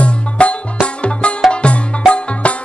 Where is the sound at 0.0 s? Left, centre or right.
Left.